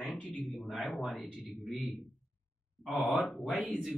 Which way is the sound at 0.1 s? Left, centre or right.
Centre.